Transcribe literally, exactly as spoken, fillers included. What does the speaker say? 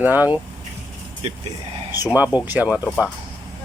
Ng fifty. Sumabog siya, mga tropa.